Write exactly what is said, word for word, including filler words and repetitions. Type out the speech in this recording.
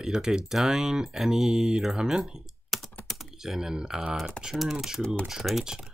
이렇게 dyn any를 하면 이제는 uh, turn to trait.